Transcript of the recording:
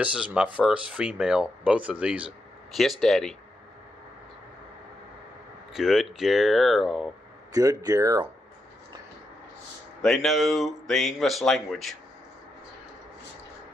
This is my first female, both of these. Kiss Daddy. Good girl. Good girl. They know the English language.